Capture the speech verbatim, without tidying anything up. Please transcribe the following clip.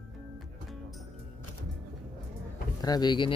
Пробег ini.